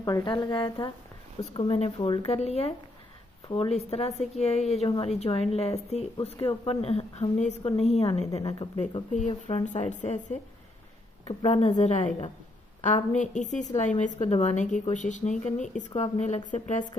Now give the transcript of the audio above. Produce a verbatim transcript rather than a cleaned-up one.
पलटा लगाया था उसको मैंने फोल्ड कर लिया है। फोल्ड इस तरह से किया है, ये जो हमारी जॉइंट लेस थी उसके ऊपर हमने इसको नहीं आने देना कपड़े को, फिर ये फ्रंट साइड से ऐसे कपड़ा नज़र आएगा। आपने इसी सिलाई में इसको दबाने की कोशिश नहीं करनी, इसको आपने अलग से प्रेस।